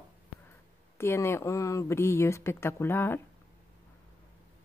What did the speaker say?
Tiene un brillo espectacular.